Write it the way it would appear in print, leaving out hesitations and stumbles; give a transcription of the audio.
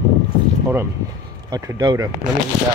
Hold on. A Kadota. Let me eat that.